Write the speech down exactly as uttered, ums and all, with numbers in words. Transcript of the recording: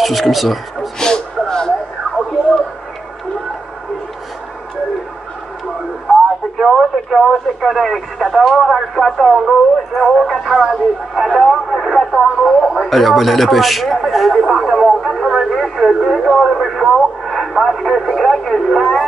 Chose comme ça. Allez, voilà la pêche. Le département quatre-vingt-dix, le territoire de Belfort, masque Y cinq.